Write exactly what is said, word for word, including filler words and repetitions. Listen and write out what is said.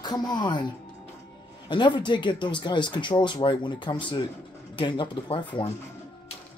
Come on. I never did get those guys' controls right when it comes to getting up the platform.